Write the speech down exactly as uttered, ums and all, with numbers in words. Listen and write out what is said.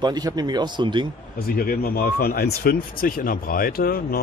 Ich habe nämlich auch so ein Ding. Also hier reden wir mal von eins fünfzig in der Breite, ne?